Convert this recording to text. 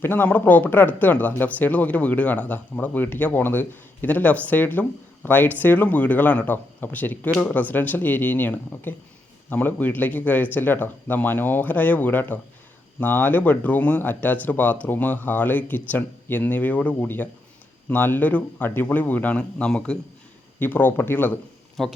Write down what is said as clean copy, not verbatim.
പിന്നെ നമ്മുടെ പ്രോപ്പർട്ടി അടുത്ത് കണ്ടതാ, ലെഫ്റ്റ് സൈഡിൽ നോക്കിയിട്ട് വീട് കാണാം. അതാ നമ്മുടെ വീട്ടിലേക്കാണ് പോണത്. ഇതിന്റെ ലെഫ്റ്റ് സൈഡിലും റൈറ്റ് സൈഡിലും വീടുകളാണ് കേട്ടോ. അപ്പോൾ ശരിക്കും ഒരു റെസിഡൻഷ്യൽ ഏരിയ തന്നെയാണ്. ഓക്കെ, നമ്മൾ വീട്ടിലേക്ക് കയറിച്ചില്ല കേട്ടോ. ഇതാ മനോഹരമായ വീടാട്ടോ. 4 bedroom, attached bathroom, hall, kitchen എന്നിവയോട് കൂടിയ നല്ലൊരു അടിപൊളി വീടാണ് നമുക്ക് ഈ പ്രോപ്പർട്ടി ഉള്ളത്. ഓക്കെ.